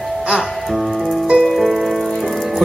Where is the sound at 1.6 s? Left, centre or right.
Centre.